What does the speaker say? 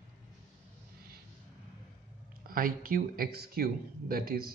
IQXQ, that is